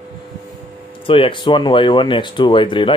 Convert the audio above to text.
So x1 y1 x2 y3லாம்.